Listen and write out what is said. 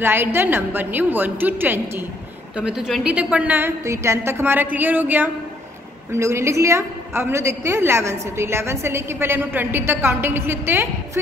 Write the number name 1 to 20। तो हमें तो 20 तक पढ़ना है, तो ये 10 तक हमारा क्लियर हो गया, हम लोगों ने लिख लिया। अब हम लोग देखते हैं 11 से, तो 11 से लेके पहले हम लोग 20 तक काउंटिंग लिख लेते हैं, फिर।